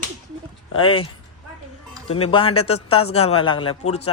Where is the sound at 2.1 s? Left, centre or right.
Centre.